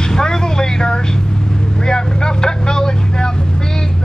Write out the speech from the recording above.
Screw the leaders. We have enough technology now to feed.